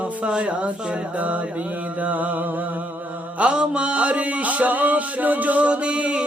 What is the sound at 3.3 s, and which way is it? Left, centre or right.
Music, centre.